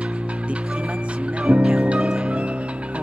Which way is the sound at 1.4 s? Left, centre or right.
Right.